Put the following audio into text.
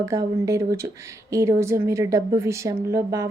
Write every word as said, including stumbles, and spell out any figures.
ఉండే రోజు. ఈరోజు మీరు డబ్బు విషయంలో.